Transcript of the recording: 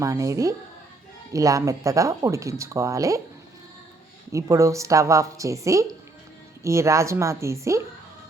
అనేది ఇలా మెత్తగా ఉడికించుకోవాలి. ఇప్పుడు స్టవ్ ఆఫ్ చేసి ఈ రాజ్మా తీసి.